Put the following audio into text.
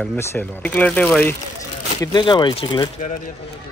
में सेल हो रहा है। चिकलेट है भाई, कितने का भाई चिकलेट?